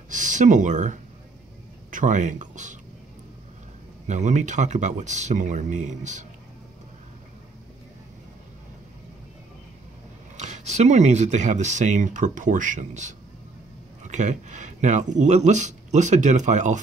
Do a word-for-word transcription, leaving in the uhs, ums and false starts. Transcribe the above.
Similar triangles. Now let me talk about what similar means. Similar means that they have the same proportions. Okay? Now let, let's, let's identify all